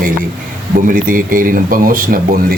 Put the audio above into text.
Kaylee. Bumili ti Kaylee ng bangus na boneless.